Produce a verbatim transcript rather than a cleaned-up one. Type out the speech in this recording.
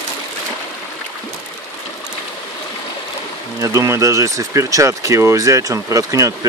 Я думаю, даже если в перчатке его взять, он проткнет.